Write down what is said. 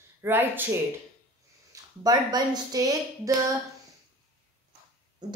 right shade, but by mistake the